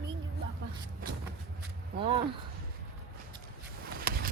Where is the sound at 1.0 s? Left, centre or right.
Right.